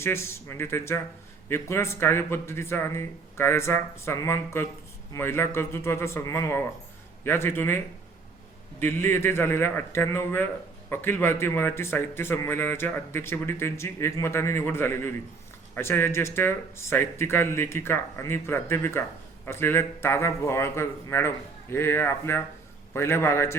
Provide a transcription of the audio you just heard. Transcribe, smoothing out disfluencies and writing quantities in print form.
विशेष म्हणजे त्यांच्या एकूणच कार्यपद्धतीचा आणि कार्याचा सन्मान महिला कर्तृत्वाचा सन्मान व्हावा याच हेतूने दिल्ली येथे झालेल्या 98व्या अखिल भारतीय मराठी साहित्य संमेलनाच्या अध्यक्षपदी त्यांची एकमताने निवड झालेली होती. अशा या ज्येष्ठ साहित्यिका, लेखिका आणि प्राध्यापिका असलेल्या तारा भवाळकर मॅडम हे आपल्या पहिल्या भागाचे.